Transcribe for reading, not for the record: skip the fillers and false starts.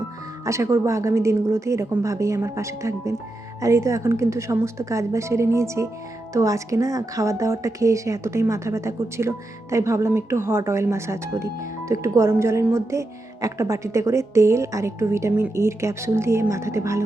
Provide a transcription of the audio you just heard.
আশা করবো আগামী দিনগুলোতে এরকমভাবেই আমার পাশে থাকবেন। আর এই তো এখন কিন্তু সমস্ত কাজ বাজ সেরে নিয়েছি। তো আজকে না খাবার দাবারটা খেয়ে এসে এতটাই মাথা ব্যথা করছিল, তাই ভাবলাম একটু hot oil massage করি। তো একটু গরম জলের মধ্যে একটা বাটিতে করে তেল আর একটু ভিটামিন ইর ক্যাপসুল দিয়ে মাথাতে ভালো।